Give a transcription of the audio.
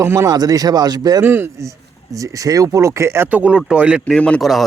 রহমান আজহারী সাহেব আসবেন, সেই উপলক্ষে এতগুলো টয়লেট নির্মাণ করা।